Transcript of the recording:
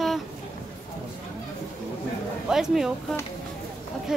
Where's Mallorca? Okay.